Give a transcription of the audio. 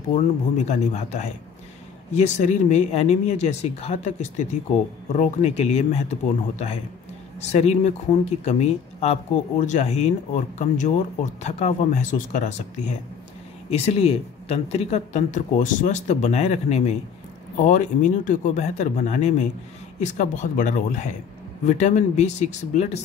पूर्ण भूमिका निभाता है। ये शरीर में एनीमिया जैसी घातक स्थिति को रोकने के लिए महत्वपूर्ण होता है। शरीर में खून की कमी आपको ऊर्जाहीन और कमज़ोर और थका हुआ महसूस करा सकती है। इसलिए तंत्रिका तंत्र को स्वस्थ बनाए रखने में और इम्यूनिटी को बेहतर बनाने में इसका बहुत बड़ा रोल है। Vitamin B6 blood.